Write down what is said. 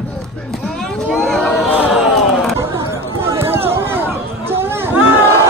卖给了周瑞，周瑞。